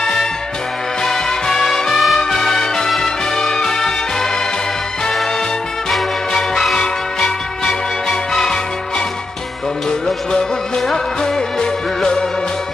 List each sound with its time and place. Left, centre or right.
0.0 s music: centre
6.7 s music: centre